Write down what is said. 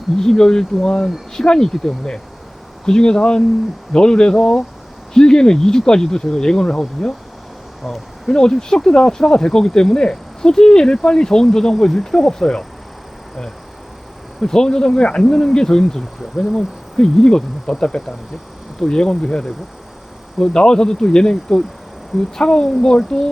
20여일 동안 시간이 있기 때문에 그 중에서 한 열흘에서 길게는 2주까지도 저희가 예건을 하거든요. 왜냐면 어차피 추석 때 다 출하가 될 거기 때문에 굳이 얘를 빨리 저온 저장고에 넣을 필요가 없어요. 예. 저온 저장고에 안 넣는 게 저희는 더 좋고요. 왜냐면 그게 일이거든요. 넣었다 뺐다 하는 게. 또 예건도 해야 되고. 나와서도 또 얘네 또 그 차가운 걸 또.